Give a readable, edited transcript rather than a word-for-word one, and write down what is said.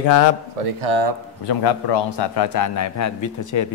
ครับ สวัสดีครับ คุณผู้ชมครับ รองศาสตราจารย์นายแพทย์วิทยเชษฐ์